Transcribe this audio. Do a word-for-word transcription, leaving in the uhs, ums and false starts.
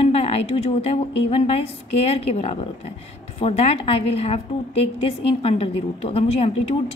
By I two जो होता है वो ए one by square के बराबर होता है। तो for that I will have to take this in under the root. तो अगर मुझे एम्पलीट्यूड।